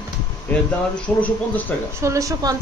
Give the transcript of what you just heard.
এর দাম আসবে 1650 টাকা। 1650।